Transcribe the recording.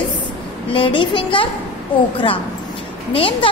Ladyfinger, okra. Name the